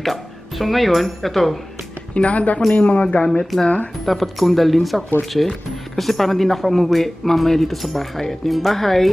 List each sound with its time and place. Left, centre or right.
0.0 s speech: centre
2.1 s speech: left
3.5 s speech: centre